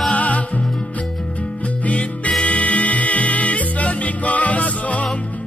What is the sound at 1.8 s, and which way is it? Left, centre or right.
Music, left.